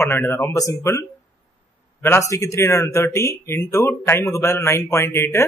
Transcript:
பண்ண வேண்டியதான், ரொம்ப சிம்பிள். வெலாசிட்டிக்கு 330 இன்டூ டைமுக்கு பதில் 9.8.